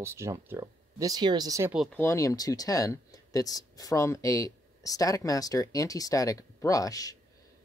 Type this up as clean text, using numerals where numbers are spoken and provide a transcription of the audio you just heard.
To jump through. This here is a sample of polonium-210 that's from a Static Master anti-static brush.